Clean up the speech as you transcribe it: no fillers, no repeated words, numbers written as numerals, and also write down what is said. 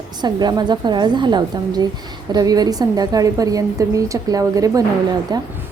सगळा माझा फराळ झाला होता. म्हणजे रविवारी संध्याकाळीपर्यंत मी चकल्या वगैरे बनवल्या होत्या.